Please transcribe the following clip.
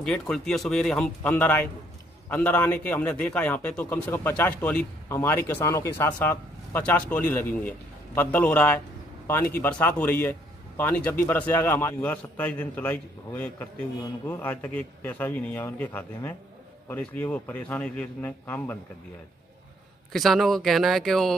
Gate खुलती है सवेरे, हम अंदर आए, अंदर आने के हमने देखा यहाँ पे तो कम से कम 50 टोली हमारे किसानों के साथ साथ 50 टोली लगी हुई है। बदल हो रहा है, पानी की बरसात हो रही है, पानी जब भी बरस जाएगा हमारे हुआ 27 दिन तुलाई हुए करते हुए उनको आज तक एक पैसा भी नहीं आया उनके खाते में, और इसलिए वो परेशान है, इसलिए उसने काम बंद कर दिया है। किसानों का कहना है कि वो।